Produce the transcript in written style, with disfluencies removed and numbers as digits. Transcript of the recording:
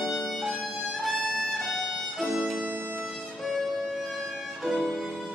(no speech)